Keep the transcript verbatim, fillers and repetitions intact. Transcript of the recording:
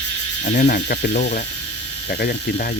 อันนี้หนานก็เป็นโรคแล้ว แต่ก็ยังกินได้อยู่